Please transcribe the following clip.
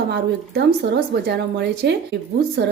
તમારું એકદમ સરસ બજારમાં મળે છે એવું જ સરસ.